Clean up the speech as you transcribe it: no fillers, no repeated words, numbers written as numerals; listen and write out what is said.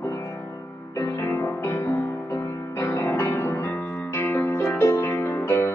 (no speech)